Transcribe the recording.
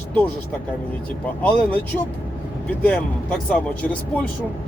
Теж ж така мені, типа, але на Чоп підемо так само через Польщу.